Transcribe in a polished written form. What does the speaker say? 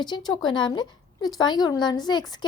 için çok önemli. Lütfen yorumlarınızı eksik